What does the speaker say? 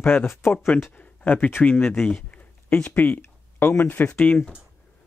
Compare the footprint between the HP Omen 15.